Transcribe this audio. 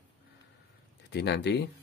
Jadi nanti